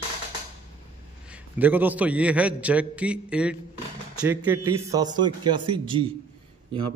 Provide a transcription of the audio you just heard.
देखो दोस्तों, ये है जैक की JKT 781G। यहाँ।